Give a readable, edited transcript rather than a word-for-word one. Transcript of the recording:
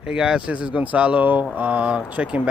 Hey guys, this is Gonzalo, checking